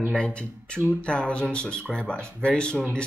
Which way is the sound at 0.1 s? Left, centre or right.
Left.